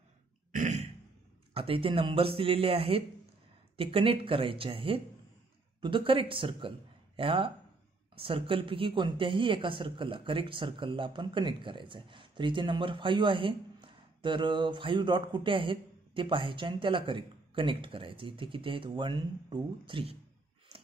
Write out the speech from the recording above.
आता इथे नंबर्स दिलेले आहेत, ते कनेक्ट करायचे आहेत to the correct circle. या सर्कलपैकी कोणत्याही एका सर्कलला, करेक्ट सर्कलला आपण कनेक्ट करायचं आहे. तर इथे नंबर 5 आहे, तर 5 डॉट कुठे आहेत ते पाहायचे आणि त्याला कनेक्ट करायचे. इथे किती आहेत? 1, 2, 3.